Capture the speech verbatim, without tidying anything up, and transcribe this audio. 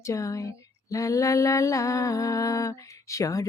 জয় লা লা লা লা।